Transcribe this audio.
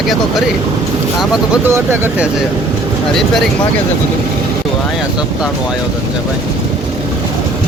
તો ખરી, આમાં તો બધું અઠે કઠે છે, રિપેરિંગ માગે છે બધું. અહીંયા સપ્તાહનું આયોજન છે ભાઈ.